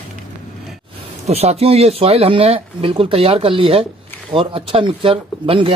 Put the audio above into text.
तो साथियों, ये सॉइल हमने बिल्कुल तैयार कर ली है और अच्छा मिक्सचर बन गया।